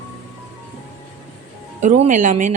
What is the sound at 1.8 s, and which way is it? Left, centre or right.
Speech, right.